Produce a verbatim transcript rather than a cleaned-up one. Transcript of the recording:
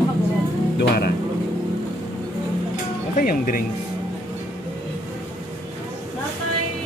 Duhara. Unsa yung drinks? Natay.